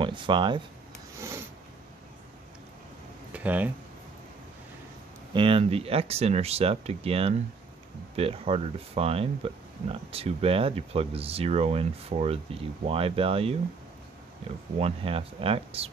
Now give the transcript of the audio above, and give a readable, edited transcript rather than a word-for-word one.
0.5. Okay. And the x-intercept, again, a bit harder to find, but not too bad. You plug the 0 in for the y value. You have 1/2 x.